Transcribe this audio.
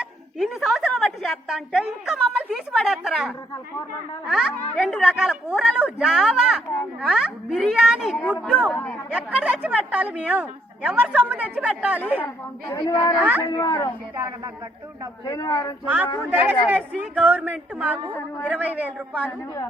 ఇన్ని సంవత్సరాలు బట్టి చేస్తా అంటే ఇంకా మమ్మల్ని తీసి పడేస్తారా? రెండు రకాల కూరలు, జావా, బిర్యానీ, గుడ్డు ఎక్కడ తెచ్చి పెట్టాలి మేము? ఎవరి సొమ్ము తెచ్చి పెట్టాలి? మాకు దయచేసి గవర్నమెంట్ మాకు 20,000 రూపాయలు.